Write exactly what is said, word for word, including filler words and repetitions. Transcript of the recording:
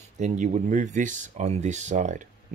Then you would move this on this side.